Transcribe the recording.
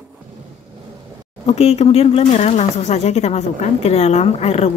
Oke, kemudian gula merah langsung saja kita masukkan ke dalam air.